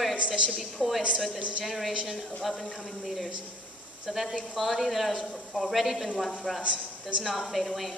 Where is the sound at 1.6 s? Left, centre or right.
Centre.